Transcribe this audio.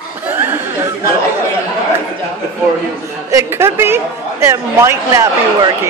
It could be, it might not be working.